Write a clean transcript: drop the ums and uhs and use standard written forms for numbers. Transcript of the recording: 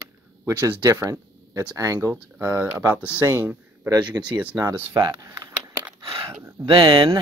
which is different. It's angled about the same, but as you can see, it's not as fat. Then